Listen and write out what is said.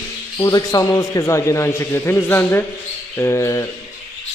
Buradaki salmamız keza gene aynı şekilde temizlendi.